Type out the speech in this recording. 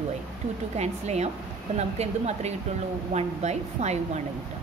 ആയി. 2 2 ക്യാൻസൽ ചെയ്യാം. അപ്പം നമുക്ക് എന്ത് മാത്രമേ കിട്ടുള്ളൂ? 1/5 ആണ് കിട്ടുക.